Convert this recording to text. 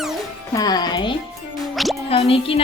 ไหน แถวนี้กิน